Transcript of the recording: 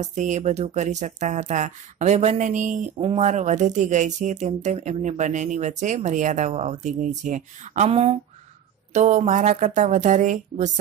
એ બધું કરી શકતા હતા. હવે બંનેની ઉંમર વધતી ગઈ છે તેમ તેમ એમની બંનેની વચ્ચે મર્યાદાઓ આવતી ગઈ છે. અમુ તો મારા કરતાં વધારે ગુસ્સા.